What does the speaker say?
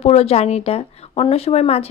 পুরো জার্নিটা। অন্য সময় মাঝে।